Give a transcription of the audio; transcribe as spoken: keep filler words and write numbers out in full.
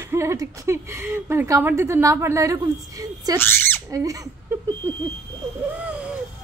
এটা কি মানে কামড় দিতে না পারলে এরকম।